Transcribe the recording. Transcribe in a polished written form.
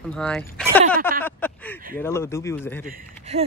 I'm high. Yeah, that little doobie was a hitter.